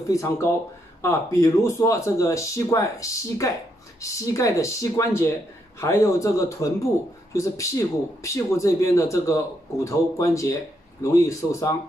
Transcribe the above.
非常高啊。比如说这个膝盖的膝关节，还有这个臀部，就是屁股这边的这个骨头关节容易受伤。